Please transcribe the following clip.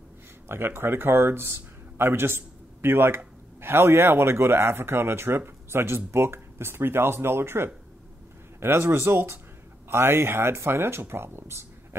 I got credit cards. I would just be like, hell yeah, I want to go to Africa on a trip. So I just book this $3,000 trip. And as a result, I had financial problems.